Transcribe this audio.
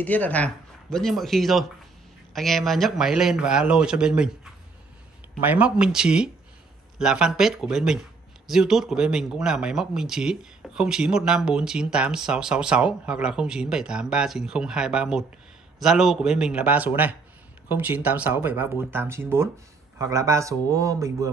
Tiết đặt hàng vẫn như mọi khi thôi. Anh em nhấc máy lên và alo cho bên mình. Máy móc Minh Trí là fanpage của bên mình. YouTube của bên mình cũng là Máy móc Minh Trí, 0915498666 hoặc là 0978390231. Zalo của bên mình là ba số này, 0986734894 hoặc là ba số mình vừa.